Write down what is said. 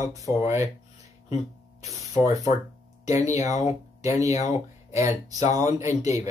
For Danielle, and Son and David.